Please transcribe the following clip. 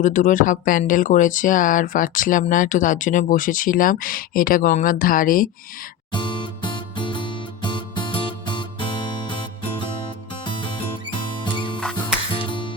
দূরে দূরে সব প্যান্ডেল করেছে, আর পাচ্ছিলাম না একটু, তার জন্য বসেছিলাম। এটা গঙ্গার ধারে।